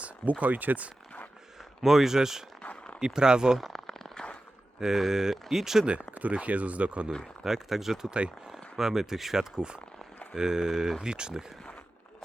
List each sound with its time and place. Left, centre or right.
0.0 s speech: right
1.8 s speech: centre
3.7 s a sound: centre
4.8 s speech: centre
6.1 s speech: right
7.4 s speech: centre